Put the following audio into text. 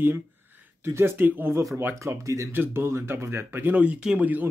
To just take over from what Klopp did and just build on top of that. But you know, he came with his own